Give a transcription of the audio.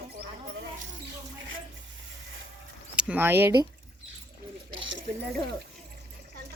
మాయేడు. పిల్లడు.